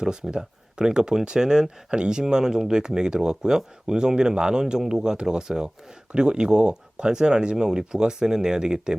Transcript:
들었습니다. 그러니까 본체는 한 20만 원 정도의 금액이 들어갔고요. 운송비는 10,000원 정도가 들어갔어요. 그리고 이거 관세는 아니지만 우리 부가세는 내야 되기 때문에.